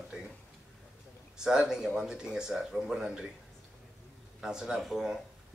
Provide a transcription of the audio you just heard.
Sir நீங்கள் வந்துட்டீங்க sir, ரொம்ப நன்றி. நான் சொன்னேன் அப்போ.